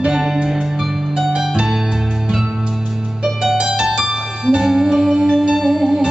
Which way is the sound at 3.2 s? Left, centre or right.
Centre.